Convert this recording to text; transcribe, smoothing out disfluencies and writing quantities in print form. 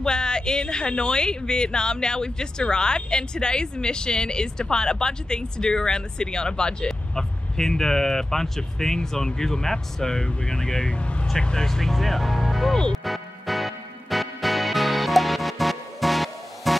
We're in Hanoi, Vietnam now. We've just arrived, and today's mission is to find a bunch of things to do around the city on a budget. I've pinned a bunch of things on Google Maps, so we're gonna go check those things out. Cool.